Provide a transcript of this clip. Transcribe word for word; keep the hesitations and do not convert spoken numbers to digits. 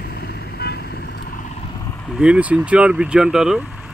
దీన్ని సించినాడు బ్రిడ్జి అంటారు.